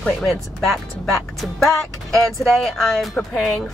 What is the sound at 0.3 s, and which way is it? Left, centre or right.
A woman's voice, centre.